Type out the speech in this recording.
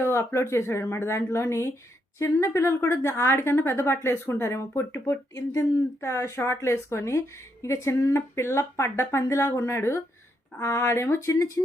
Upload చేశాడు అనమాట. దాంట్లోని చిన్న పిల్లలు కూడా ఆడికన్నా పెద్ద బట్టలు వేసుకుంటారేమో, పొట్టి పొట్టి ఇంత ఇంత షార్ట్లు వేసుకొని, ఇంకా చిన్న పిల్ల పడ్డ పందిలాగా ఉన్నాడు. ఆడేమో చిన్న చిన్న.